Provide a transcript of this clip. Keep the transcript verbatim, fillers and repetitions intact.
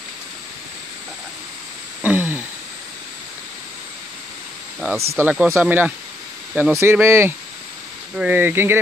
Así está la cosa, mira. Ya no sirve. ¿Quién quiere?